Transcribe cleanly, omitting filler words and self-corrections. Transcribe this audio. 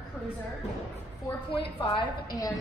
Cruiser 4.5 and